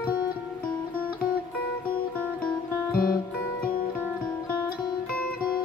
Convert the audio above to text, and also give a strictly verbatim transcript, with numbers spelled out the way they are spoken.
(no speech)